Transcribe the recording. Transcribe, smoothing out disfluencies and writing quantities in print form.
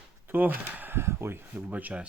То, ой, вибачаюсь.